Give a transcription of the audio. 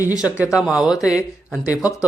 ही शक्यता मावळते आणि ते फक्त.